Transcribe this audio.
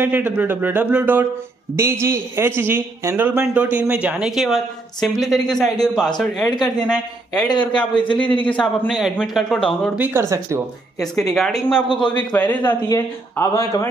www.dghgenrollment.in में जाने के बाद सिंपली तरीके से आईडी और पासवर्ड ऐड कर देना है। ऐड करके आप इजीली तरीके से आप अपने एडमिट कार्ड को डाउनलोड भी कर सकते हो। इसके रिगार्डिंग में आपको कोई भी क्वेरीज आती है आप हमें कमेंट।